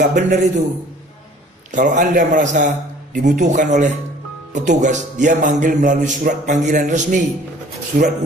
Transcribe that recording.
Nggak benar itu. Kalau Anda merasa dibutuhkan oleh petugas, dia manggil melalui surat panggilan resmi, surat.